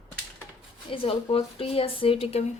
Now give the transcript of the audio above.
এই যে অল্প একটুই আছে, এটিকে আমি।